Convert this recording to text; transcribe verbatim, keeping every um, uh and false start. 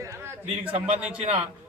దీనికి సంబంధించిన.